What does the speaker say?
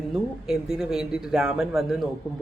എന്തിനു വേണ്ടിയിട്ട് രാമൻ വന്ന് നോക്കുമ്പോൾ.